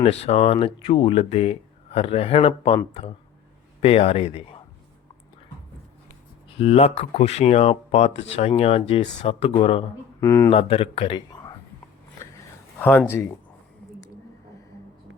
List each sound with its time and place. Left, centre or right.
0.0 s speech: left
6.5 s speech: left
10.2 s speech: centre
10.5 s speech: left
13.1 s speech: centre